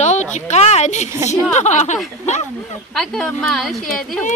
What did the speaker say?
Đâu chỉ cái này. Cái cơ mà xe đi.